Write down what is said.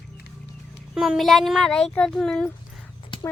मम्मीला आणि मला एकच मिळून.